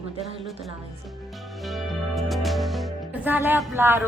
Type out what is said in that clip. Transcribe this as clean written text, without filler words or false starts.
मध्ये राहिलं होतं लावायचं. झालाय आपला.